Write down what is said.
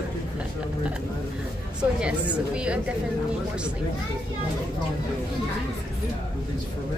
So yes, we definitely need more sleep.